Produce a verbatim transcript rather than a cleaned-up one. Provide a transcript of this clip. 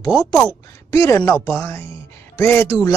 ဘောပေါက်ပြီးတဲ့နောက်ပိုင်းဘယ်သူ